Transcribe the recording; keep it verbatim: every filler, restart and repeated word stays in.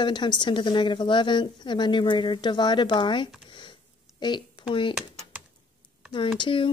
Times ten to the negative eleventh, and my numerator divided by eight point nine two.